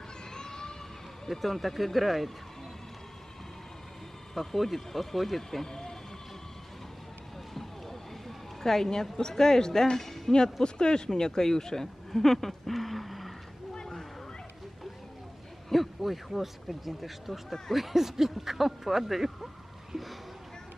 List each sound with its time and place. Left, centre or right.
0.3 s a sound: left
1.2 s speech: centre
4.4 s speech: centre
5.5 s speech: centre
8.6 s speech: centre
10.3 s speech: left; by 13.3 s centre
15.7 s speech: centre